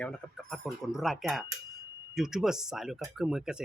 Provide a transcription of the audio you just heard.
แล้วนะครับกับพัดพลคนรากแก้ว ยูทูบเบอร์สายลุยครับเครื่องมือเกษตร